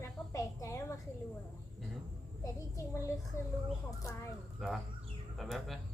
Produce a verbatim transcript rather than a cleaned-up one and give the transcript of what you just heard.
แล้วก็แปลกใจว่ามันคือรูอะไร อือฮึ แต่ที่จริงมันคือรูของไฟ เหรอแต่แวบไหม